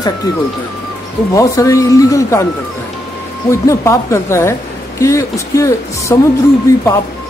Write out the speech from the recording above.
Factory खोलता है, वो बहुत सारे इलीगल काम करता है, वो इतने पाप करता है कि उसके समुद्र रूपी पाप।